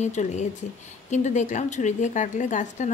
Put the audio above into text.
চলে গেছি, কিন্তু দেখলাম ছুরি দিয়ে কাটলে গাছটা।